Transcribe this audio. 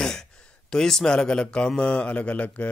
तो इसमें अलग अलग काम, अलग अलग।